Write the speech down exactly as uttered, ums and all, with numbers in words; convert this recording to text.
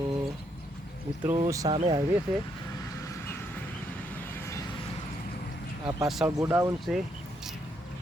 મિત્રો, સામે હાઈવે છે, આ પાછળ ગોડાઉન છે.